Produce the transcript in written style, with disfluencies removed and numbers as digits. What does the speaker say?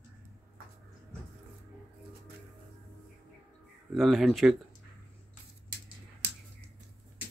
Handshake.